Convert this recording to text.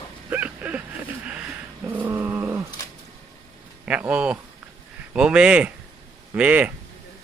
โอ้ งะโม โมเม เม